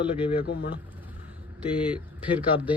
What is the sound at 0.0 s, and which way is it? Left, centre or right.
Speech, centre.